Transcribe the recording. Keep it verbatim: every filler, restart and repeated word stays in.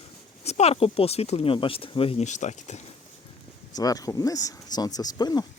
З парку по освітленню, бачите, вигідніше так іти. Зверху вниз, сонце в спину.